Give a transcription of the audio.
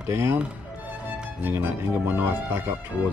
Down, and I'm going to angle my knife back up towards